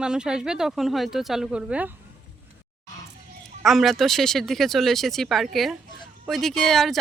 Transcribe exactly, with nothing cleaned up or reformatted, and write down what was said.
মানুষ আসবে তখন হয়তো চালু করবে। আমরা তো শেষের দিকে চলে এসেছি পার্কের, ওইদিকে আর।